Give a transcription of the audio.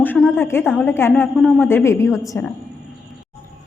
সমস্যা না থাকে, তাহলে কেন এখনও আমাদের বেবি হচ্ছে না?